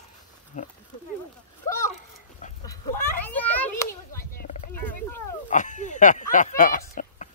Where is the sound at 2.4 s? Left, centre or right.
Centre.